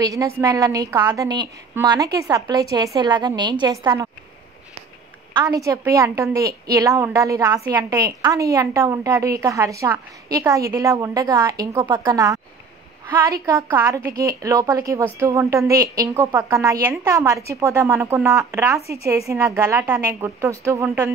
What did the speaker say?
Business మ్యాన్లని కాదని మనకి supply చేసేలాగా నేను చేస్తాను అని చెప్పి అంటుంది. ఇలా ఉండాలి రాశి అంటే అని అంటూ ఉంటాడు ఇక హర్ష. ఇక ఇదిలా ఉండగా ఇంకో పక్కన హారిక కారు దిగి లోపలికి వస్తూ ఉంటుంది. ఇంకో పక్కన ఎంత మర్చిపోదాం అనుకున్నా రాశి చేసిన గలాటానే గుర్తొస్తూ ఉంటుంది.